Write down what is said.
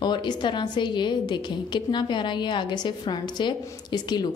और इस तरह से ये देखें कितना प्यारा ये आगे से फ्रंट से इसकी लुक।